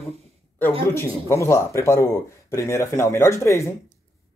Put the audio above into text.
É o Grutinho. Vamos lá, preparou. Primeira final, melhor de três, hein?